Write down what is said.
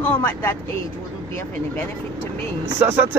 Home at that age wouldn't be of any benefit to me. So.